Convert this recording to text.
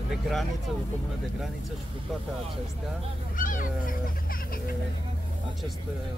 De graniță, o comună de graniță și cu toate acestea, acest